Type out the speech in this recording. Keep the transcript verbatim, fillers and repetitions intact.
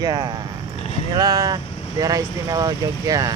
Ya, inilah daerah istimewa Jogja.